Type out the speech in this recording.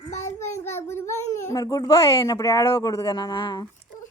మరి good bye అయినప్పుడు ఏడవకూడదు కదా నాన్న.